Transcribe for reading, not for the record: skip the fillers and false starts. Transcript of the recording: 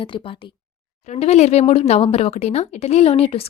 Tripathi. 2023 November 1న ఇటలీలోని.